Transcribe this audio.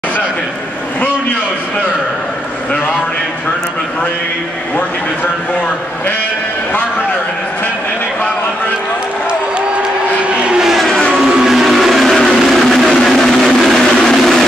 Second, Munoz third. They're already in turn number 3, working to turn 4. Ed Carpenter in his 10th Indy 500.